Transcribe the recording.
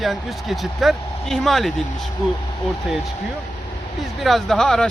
Üst geçitler ihmal edilmiş, bu ortaya çıkıyor. Biz biraz daha